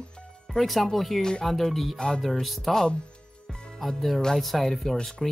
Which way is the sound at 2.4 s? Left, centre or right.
Centre.